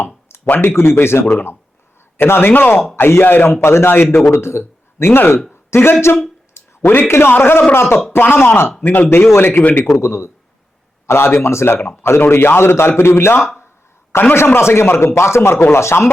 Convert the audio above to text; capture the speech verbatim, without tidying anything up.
വണ്ടിക്കൂലി പൈസ കൊടുക്കണം. എന്നാൽ നിങ്ങളോ അയ്യായിരം പതിനായിരം രൂപ കൊടുത്ത് നിങ്ങൾ തികച്ചും ഒരിക്കലും അർഹതപ്പെടാത്ത പണമാണ് നിങ്ങൾ ദൈവവേലയ്ക്ക് വേണ്ടി കൊടുക്കുന്നത്. അതാദ്യം മനസ്സിലാക്കണം. അതിനോട് യാതൊരു താല്പര്യവുമില്ല. കൺവെൻഷൻ പ്രാസംഗികന്മാർക്കും പാസ്റ്റർമാർക്കുമുള്ള ശമ്പളം.